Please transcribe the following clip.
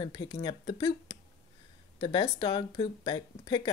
And picking up the poop. The best dog poop pickup.